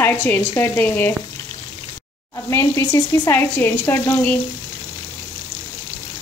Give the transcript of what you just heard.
Side change कर देंगे। अब मैं इन पीसेस की साइड चेंज कर दूंगी।